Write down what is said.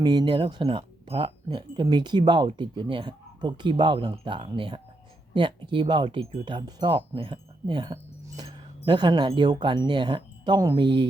มีในลักษณะพระเนี่ยจะมีขี้เบ้าติดอยู่เนี่ยฮะพวกขี้เบ้าต่างๆเนี่ยฮะ เนี่ยขี้เบ้าติดอยู่ตามซอกเนี่ยฮะเนี่ยฮะ และขณะเดียวกันเนี่ยฮะต้องมี